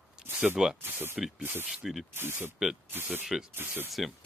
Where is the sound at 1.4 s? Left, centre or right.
Right.